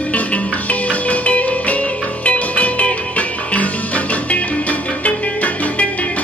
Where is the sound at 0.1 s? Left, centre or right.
Left.